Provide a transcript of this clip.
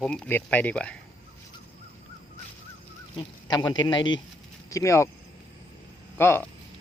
ผมเด็ดไปดีกว่า ทำคอนเทนต์ไหนดี คิดไม่ออก ก็